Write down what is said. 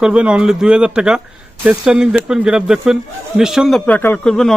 করবেন, অনলি 2000 টাকা। স্ট্যান্ডিং দেখবেন, গেটআপ দেখবেন, নিঃসন্দেহে আপনারা কালেক্ট করবেন।